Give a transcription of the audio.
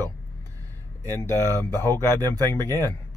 And the whole goddamn thing began.